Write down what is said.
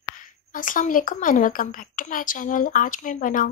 अस्सलाम वालेकुम and welcome back to my channel. आज मैं बनाऊँ।